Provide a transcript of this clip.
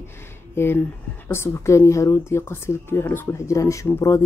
Cusubkeen iyo haruudii, qasilkii, waxa isku dhex jiraan, shumburadii.